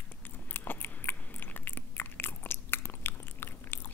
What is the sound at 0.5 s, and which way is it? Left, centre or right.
Biting, left.